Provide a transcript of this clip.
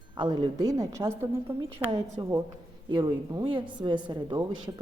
Але людина часто не помічає цього і руйнує своє середовище.